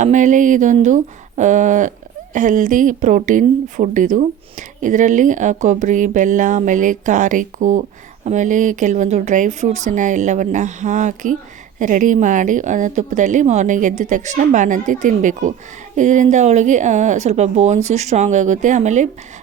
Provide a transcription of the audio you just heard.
ಆಮೇಲೆ ಇದೊಂದು healthy protein food ಇದು. ಇದರಲ್ಲಿ ಕೊಬ್ಬರಿ, ಬೆಲ್ಲ, ಆಮೇಲೆ ಖಾರಿಕು, ಆಮೇಲೆ ಕೆಲವೊಂದು ಡ್ರೈ ಫ್ರೂಟ್ಸನ್ನು ಎಲ್ಲವನ್ನು ಹಾಕಿ ರೆಡಿ ಮಾಡಿ ತುಪ್ಪದಲ್ಲಿ ಮಾರ್ನಿಂಗ್ ಎದ್ದ ತಕ್ಷಣ ಬಾಣಂತಿ ತಿನ್ನಬೇಕು. ಇದರಿಂದ ಅವಳಿಗೆ ಸ್ವಲ್ಪ ಬೋನ್ಸು ಸ್ಟ್ರಾಂಗ್ ಆಗುತ್ತೆ. ಆಮೇಲೆ.